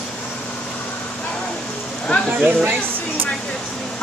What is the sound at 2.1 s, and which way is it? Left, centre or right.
Speech, left.